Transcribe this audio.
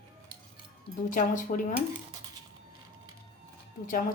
2 চামচ পরিমাণ, 2 চামচ।